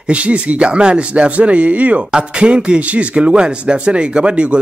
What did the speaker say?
Heshiiskii gacmaha la isdhaafsanayay iyo adkayntii heshiiska lugaha la isdhaafsanayay gabadhii.